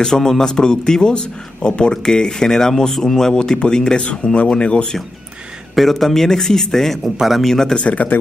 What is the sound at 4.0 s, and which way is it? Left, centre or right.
Speech, left.